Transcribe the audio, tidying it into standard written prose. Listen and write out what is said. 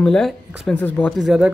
मिला है। एक्सपेंसेस बहुत ही ज़्यादा।